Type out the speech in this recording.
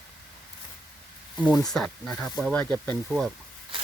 มูลสัตว์นะครับว่าจะเป็นพวก